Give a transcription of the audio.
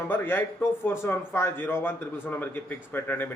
Number 8247501777 నెంబర్కి pics పెట్టండి.